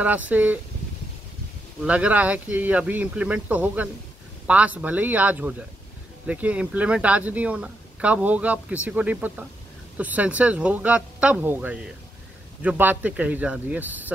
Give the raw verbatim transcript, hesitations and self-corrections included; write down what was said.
तरह से लग रहा है कि ये अभी इम्प्लीमेंट तो होगा नहीं, पास भले ही आज हो जाए लेकिन इम्प्लीमेंट आज नहीं होना, कब होगा अब किसी को नहीं पता। तो सेंसस होगा तब होगा, ये जो बातें कही जा रही है।